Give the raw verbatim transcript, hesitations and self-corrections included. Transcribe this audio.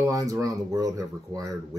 Airlines around the world have required